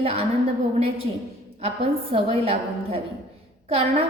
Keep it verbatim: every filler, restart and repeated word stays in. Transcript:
आनंद भोगण्याची आपण सवय लावून घ्यावी. कारणा.